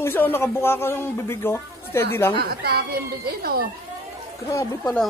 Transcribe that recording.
Isa, oh, nakabuka ka ng bibig, oh. Steady lang. Aatake ang bigay, no? Grabe pala.